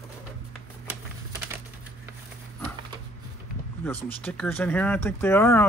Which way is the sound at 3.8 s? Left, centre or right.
Centre.